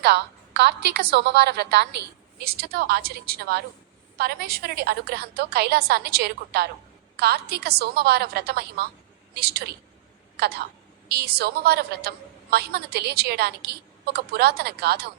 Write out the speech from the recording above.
కార్తీక సోమవార వ్రతాన్ని నిష్ఠతో ఆచరించిన వారు పరమేశ్వరుడి అనుగ్రహంతో కైలాసాన్ని చేరుకుంటారు. కార్తీక సోమవార వ్రత మహిమ నిష్ఠురి కథ. ఈ సోమవార వ్రతం మహిమను తెలియచేయడానికి ఒక పురాతన గాథ ఉంది.